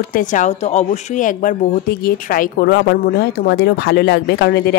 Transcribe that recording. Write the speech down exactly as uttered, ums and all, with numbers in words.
করতে চাও তো অবশ্যই একবার বোহোতে গিয়ে ট্রাই করো। আমার মনে হয় তোমাদেরও ভালো লাগবে, কারণ এদের।